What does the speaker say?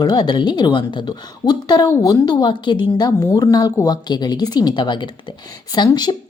ಅದರಲ್ಲಿ ಇರುವಂಥದ್ದು. ಉತ್ತರವು ಒಂದು ವಾಕ್ಯದಿಂದ ಮೂರ್ನಾಲ್ಕು ವಾಕ್ಯಗಳಿಗೆ ಸೀಮಿತವಾಗಿರ್ತದೆ. ಸಂಕ್ಷಿಪ್ತ.